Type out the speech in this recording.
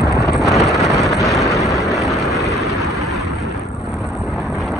(no speech)